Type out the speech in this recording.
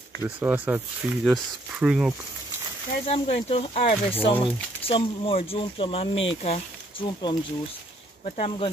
The soursop tree just spring up. Guys, I'm going to harvest some more June plum and make a June plum juice. But I'm going